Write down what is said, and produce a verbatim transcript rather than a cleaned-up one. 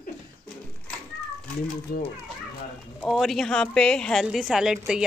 नींबू तो। और यहाँ पे हेल्दी सैलेड तैयार।